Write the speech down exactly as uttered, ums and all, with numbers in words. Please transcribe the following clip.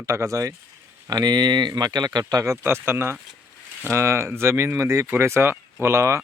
टाकायचा आहे आणि मक्याला खत टाकत असताना जमीनमध्ये पुरेसा ओलावा.